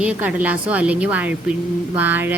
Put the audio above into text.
കടലാസോ അല്ലെങ്കിൽ വാഴ.